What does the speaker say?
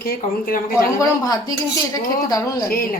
খেয়ে কমেন্ট করে আমাকে গরম গরম ভাত দিয়ে কিন্তু এটা খেতে দারুণ লাগে। সেই।